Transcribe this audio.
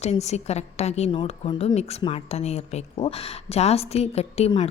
Consistency ಕರೆಕ್ಟಾಗಿ ನೋಡಿಕೊಂಡು mix ಮಾಡ್ತಾನೆ ಇರಬೇಕು. ಜಾಸ್ತಿ ಗಟ್ಟಿ.